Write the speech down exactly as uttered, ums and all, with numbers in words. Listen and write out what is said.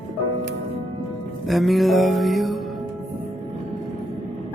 Let me love you.